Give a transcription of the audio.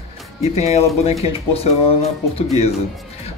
E tem aquela bonequinha de porcelana portuguesa.